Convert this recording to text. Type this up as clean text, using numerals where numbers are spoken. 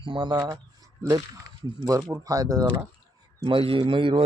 मला लय भरपूर फायदा झाला. माझी मी रोज.